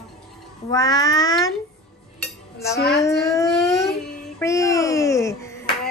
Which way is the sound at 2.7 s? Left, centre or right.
Left.